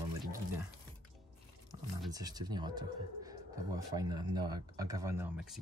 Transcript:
Mamy rigidę. O, nawet zesztywniała trochę. To była fajna agawa Neo.